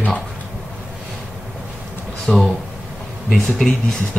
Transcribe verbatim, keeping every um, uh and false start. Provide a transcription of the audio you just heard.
Lock. So basically this is the